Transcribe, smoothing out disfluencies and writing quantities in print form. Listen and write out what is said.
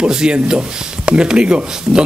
¿Me explico?